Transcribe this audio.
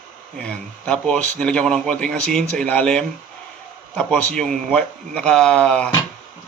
Ayan. Tapos, nilagyan ko ng konting asin sa ilalim. Tapos, yung naka